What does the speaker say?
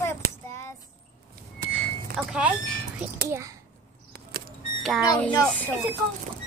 Upstairs. Okay? Yeah. Guys. No.